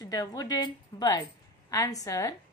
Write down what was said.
The wooden bird? Answer.